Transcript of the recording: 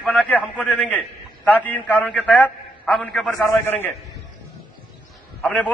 बना के हमको दे देंगे, ताकि इन कानून के तहत हम उनके ऊपर कार्रवाई करेंगे। हमने।